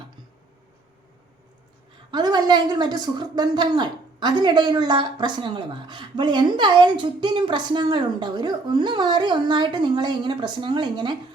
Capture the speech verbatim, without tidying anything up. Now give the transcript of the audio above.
അതുമല്ല എങ്കിൽ മറ്റു സുഹൃത്ത് ബന്ധങ്ങൾ, അതിനിടയിലുള്ള പ്രശ്നങ്ങളുമാകാം. അപ്പോൾ എന്തായാലും ചുറ്റിനും പ്രശ്നങ്ങളുണ്ട്. ഒരു ഒന്ന് മാറി ഒന്നായിട്ട് നിങ്ങളെ ഇങ്ങനെ പ്രശ്നങ്ങൾ ഇങ്ങനെ.